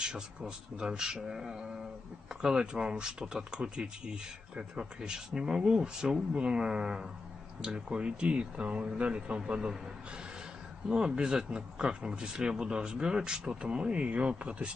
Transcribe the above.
Сейчас просто дальше показать вам что-то открутить и отвертку я сейчас не могу, все убрано, далеко идти и там и так далее и тому подобное. Но обязательно как-нибудь, если я буду разбирать что-то, мы ее протестируем.